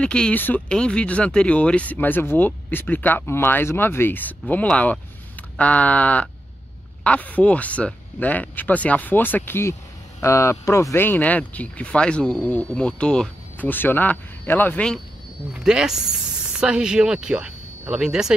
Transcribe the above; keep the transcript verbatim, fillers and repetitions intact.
Expliquei isso em vídeos anteriores, mas eu vou explicar mais uma vez. Vamos lá, ó. A, a força, né? Tipo assim, a força que uh, provém, né? Que, que faz o, o, o motor funcionar, ela vem dessa região aqui, ó. Ela vem dessa